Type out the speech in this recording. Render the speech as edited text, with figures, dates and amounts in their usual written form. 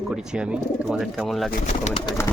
করেছি আমি। তোমাদের কেমন লাগে একটু কমেন্ট করে জানাও।